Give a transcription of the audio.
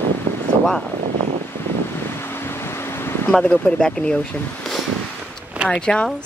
It's wild. I'm about to go put it back in the ocean. All right, y'all.